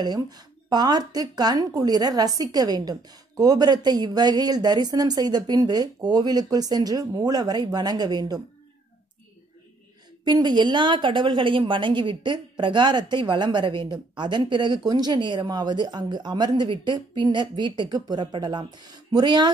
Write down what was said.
பார்த்து கண் குளிர ரசிக்க வேண்டும். கோபுரத்தை இவ்வகையில் தரிசனம் செய்த பின்பு கோவிலுக்குள் சென்று மூலவரை வணங்க வேண்டும். பின்பு எல்லா கடவுள்களையும் வணங்கிவிட்டு பிரகாரத்தை வலம் வர வேண்டும். அதன் பிறகு கொஞ்ச நேரமாவது அங்கு அமர்ந்துவிட்டு பின்னர் வீட்டுக்கு புறப்படலாம். முறையாக.